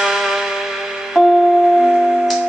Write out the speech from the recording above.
(no speech)